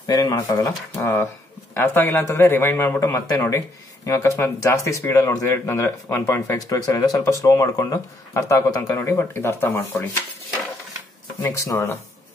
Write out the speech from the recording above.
ಬೇರೆ ಏನು ಮಾಡೋಕ್ಕಾಗಲ್ಲ. ಅರ್ಥ ಆಗಿಲ್ಲ ಅಂತಂದರೆ ರಿವೈಂಡ್ ಮಾಡಿಬಿಟ್ಟು ಮತ್ತೆ ನೋಡಿ. ನೀವು ಅಕಸ್ಮಾತ್ ಜಾಸ್ತಿ ಸ್ಪೀಡಲ್ಲಿ ನೋಡ್ತಿದ್ರೆ, ಅಂದರೆ 1.5 2x ಇದೆ, ಸ್ವಲ್ಪ ಸ್ಲೋ ಮಾಡಿಕೊಂಡು ಅರ್ಥ ಆಗೋ ತನಕ ನೋಡಿ, ಬಟ್ ಇದು ಅರ್ಥ ಮಾಡ್ಕೊಳ್ಳಿ. ನೆಕ್ಸ್ಟ್ ನೋಡೋಣ.